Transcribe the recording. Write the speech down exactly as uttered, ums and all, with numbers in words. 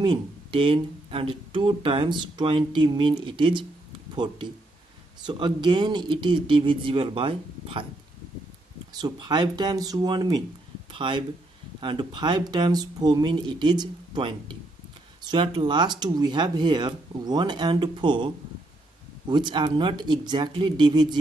Mean ten and two times twenty mean it is forty. So again it is divisible by five. So five times one mean five and five times four mean it is twenty. So at last we have here one and four which are not exactly divisible.